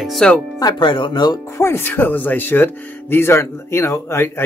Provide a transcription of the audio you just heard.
So I probably don't know it quite as well as I should. These aren't, you know, I